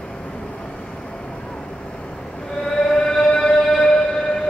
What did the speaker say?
(no speech)